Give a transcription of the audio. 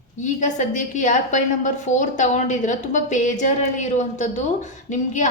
ಈಗ ಸದ್ಯಕ್ಕೆ ಯಾರು ಪೈಲ್ ನಂಬರ್ 4 ತಗೊಂಡಿದ್ರೆ ತುಂಬ ಬೇಜಾರಲ್ಲಿ ಇರುವಂಥದ್ದು ನಿಮಗೆ.